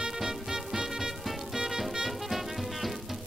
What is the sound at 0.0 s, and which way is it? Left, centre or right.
Music, centre.